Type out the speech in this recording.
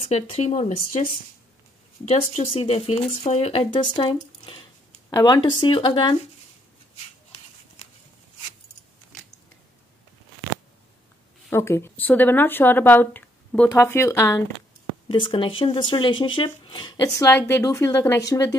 Let's get three more messages just to see their feelings for you at this time. I want to see you again. Okay, so they were not sure about both of you and this connection, this relationship. It's like they do feel the connection with you.